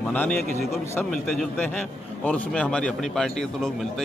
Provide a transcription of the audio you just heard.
मना नहीं है किसी को भी, सब मिलते जुलते हैं और उसमें हमारी अपनी पार्टी के तो लोग मिलते।